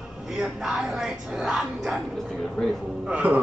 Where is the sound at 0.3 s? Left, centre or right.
Centre.